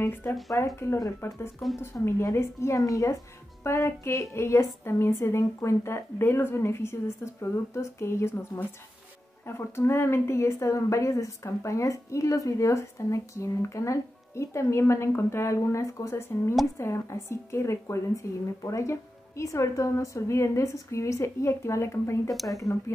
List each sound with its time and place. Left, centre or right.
0.0 s speech: left
0.5 s a woman's voice: left
9.5 s a woman's voice: left
22.3 s speech: centre
22.6 s a woman's voice: left